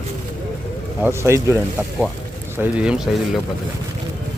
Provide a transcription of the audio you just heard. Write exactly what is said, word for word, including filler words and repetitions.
Size చూడండి, తక్కువ size, ఏం సైజు లేవు పెద్దగా.